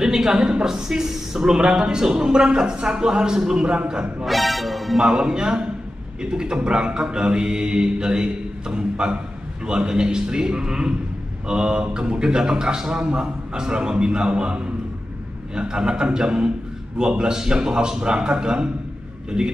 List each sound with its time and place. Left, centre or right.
0.0 s a woman's voice: centre
4.3 s speech: centre
6.3 s mantra: right
19.3 s a woman's voice: centre